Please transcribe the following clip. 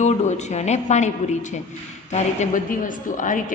ડોડો છે અને પાણીપુરી છે. તો આ રીતે બધી વસ્તુ આ રીતે.